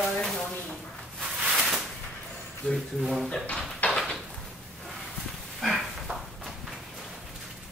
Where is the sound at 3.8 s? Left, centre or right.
Left.